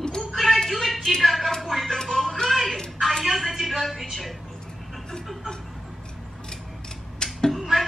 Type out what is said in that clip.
Украдет тебя какой-то болгарин, а я за тебя отвечать буду.